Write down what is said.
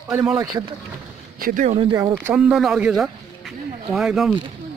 अहिले मलाई खिच्दै हुनुहुन्थ्यो हाम्रो चन्दन अर्घेजा, उहाँ एकदम।